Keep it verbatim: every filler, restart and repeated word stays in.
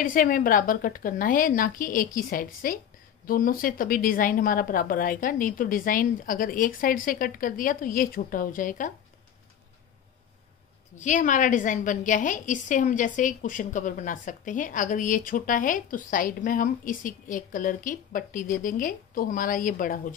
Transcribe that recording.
से हमें बराबर कट करना है, ना कि एक ही साइड से, दोनों से, तभी डिज़ाइन हमारा बराबर आएगा। नहीं तो डिज़ाइन अगर एक साइड से कट कर दिया तो ये छोटा हो जाएगा। ये हमारा डिज़ाइन बन गया है। इससे हम जैसे कुशन कवर बना सकते हैं। अगर ये छोटा है तो साइड में हम इसी एक कलर की पट्टी दे देंगे तो हमारा ये बड़ा हो जाएगा।